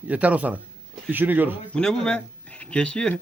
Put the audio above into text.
Yeter o sana. İşini görür. Bu ne bu be? Kesiyor.